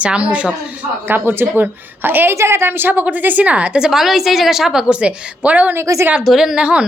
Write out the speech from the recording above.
আম্মু সব কাপড় চোপড়। হ্যাঁ, এই জায়গাটা আমি সাফা করতে চাইছি না, তো ভালো হয়েছে এই জায়গা সাফা করছে। পরে উনি কইছে আর ধরেন না এখন।